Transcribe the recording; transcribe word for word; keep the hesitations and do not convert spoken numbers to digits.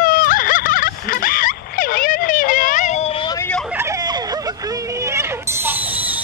Are you okay?